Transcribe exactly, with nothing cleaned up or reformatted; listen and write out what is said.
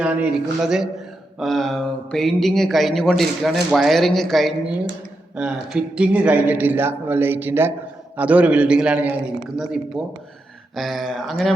ഞാൻ ഇരിക്കുന്നത്. Painting കഴിഞ്ഞുകൊണ്ടിരിക്കുകയാണ്. Wiring കഴിഞ്ഞ് ഫിറ്റിങ് കഴിഞ്ഞിട്ടില്ല ലൈറ്റിന്റെ. അതൊരു ബിൽഡിങ്ങിലാണ് ഞാൻ ഇരിക്കുന്നത് ഇപ്പോൾ. അങ്ങനെ.